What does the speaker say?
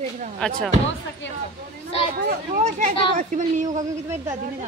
अच्छा। वो शायद पॉसिबल नहीं होगा क्योंकि तुम्हारी दादी ने।